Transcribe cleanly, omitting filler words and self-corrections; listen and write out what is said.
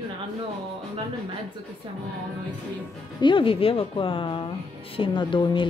Un anno e mezzo che siamo noi qui. Io vivevo qua fino al